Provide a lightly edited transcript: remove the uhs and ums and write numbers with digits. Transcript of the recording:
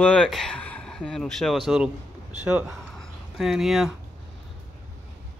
Work. It'll show us a little pan here.